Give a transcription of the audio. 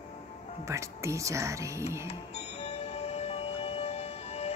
बढ़ती जा रही है।